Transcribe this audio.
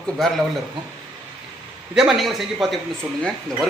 வேறு லெவலில் இருக்கும். இதே மாதிரி நீங்களும் செஞ்சு பார்த்து எப்படின்னு சொல்லுங்கள். இந்த.